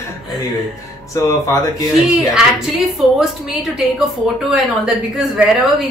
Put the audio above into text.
Anyway, so father came. He actually forced me to take a photo and all that, because wherever we